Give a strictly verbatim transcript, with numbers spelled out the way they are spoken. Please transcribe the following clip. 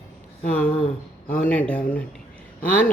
అవునండి, అవునండి.